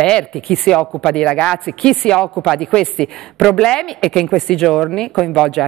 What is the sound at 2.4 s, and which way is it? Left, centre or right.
Speech, centre.